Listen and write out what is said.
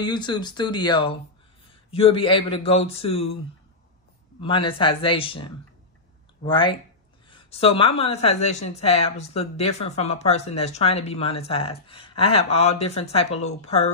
YouTube Studio, you'll be able to go to monetization, right? So my monetization tabs look different from a person that's trying to be monetized. I have all different type of little perks.